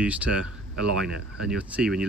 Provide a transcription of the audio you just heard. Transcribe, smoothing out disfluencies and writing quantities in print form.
Used to align it, and you'll see when you